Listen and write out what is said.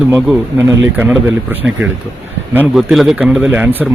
ಮಗು ನನ್ನಲ್ಲಿ ಕನ್ನಡದಲ್ಲಿ ಪ್ರಶ್ನೆ ಕೇಳಿತು. ನಾನು ಗೊತ್ತಿಲ್ಲದೆ ಕನ್ನಡದಲ್ಲಿ ಆನ್ಸರ್.